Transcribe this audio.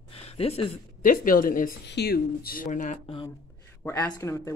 This building is huge. We're not, we're asking them if they